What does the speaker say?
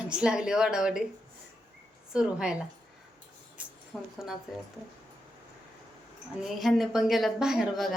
आमची लागली वाडावाडी सुरू व्हायला. फोन कोणाचा येतो? आणि ह्यांनी पण गेल्यात बाहेर बघा.